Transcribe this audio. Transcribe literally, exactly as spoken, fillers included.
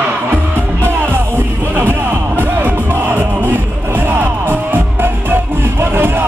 Mara uyibona bya. Mara uyibona bya.